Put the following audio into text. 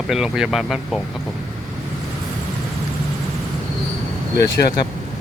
เป็นโรงพยาบาลบ้านโป่งครับผม เหลือเชื่อครับ